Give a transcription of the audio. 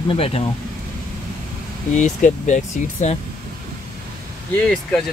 में बैठा हूँ। ये इसके बैक सीट्स हैं। ये इसका।